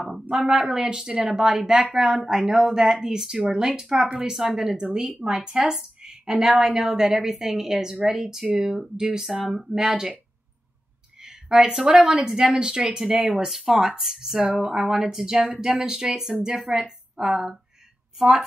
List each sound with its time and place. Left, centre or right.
0.1 s a woman's voice: centre
11.2 s speech: centre
12.0 s a woman's voice: right
12.3 s a woman's voice: centre
12.5 s a woman's voice: centre